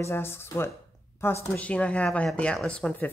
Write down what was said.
Asks what pasta machine I have. I have the Atlas 150.